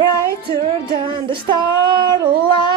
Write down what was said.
Brighter than the starlight.